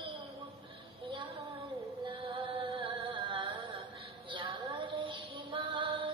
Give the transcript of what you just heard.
या अल्लाह या रहमान।